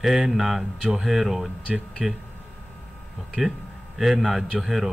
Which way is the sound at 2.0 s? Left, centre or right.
Centre.